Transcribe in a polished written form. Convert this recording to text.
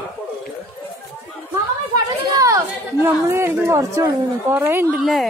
നമ്മൾ വിചാരിക്കും കുറച്ചുള്ളൂ, കൊറേ ഉണ്ടല്ലേ.